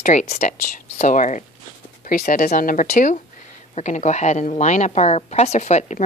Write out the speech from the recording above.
Straight stitch. So our preset is on number 2. We're going to go ahead and line up our presser foot.